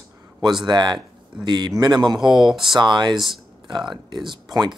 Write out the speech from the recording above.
was that the minimum hole size is 0.3.